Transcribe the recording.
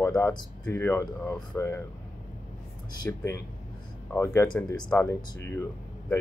For that period of shipping or getting the Starlink to you.